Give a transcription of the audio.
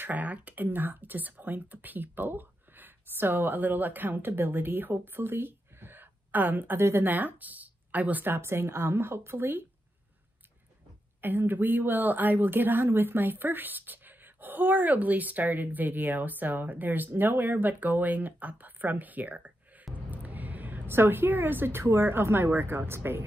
Track and not disappoint the people. So a little accountability, hopefully. Other than that, I will stop saying hopefully. And I will get on with my first horribly started video. So there's nowhere but going up from here. So here is a tour of my workout space.